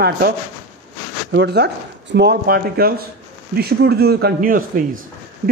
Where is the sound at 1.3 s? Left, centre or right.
Right.